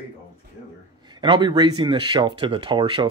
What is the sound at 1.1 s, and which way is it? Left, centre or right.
Speech, centre.